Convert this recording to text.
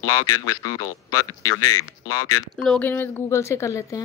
Login with Google. Button. Your name. Login. Login with Google से कर लेते हैं।